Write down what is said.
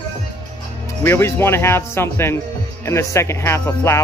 We always want to have something in the second half of flower.